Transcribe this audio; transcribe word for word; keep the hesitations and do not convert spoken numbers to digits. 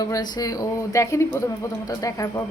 বলেছে ও দেখেনি প্রথমে, প্রথমত দেখার পর।